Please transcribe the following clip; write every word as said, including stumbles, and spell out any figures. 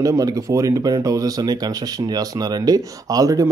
మనకి four independent houses అనేవి construction చేస్తున్నారండి. ఆల్రెడీ.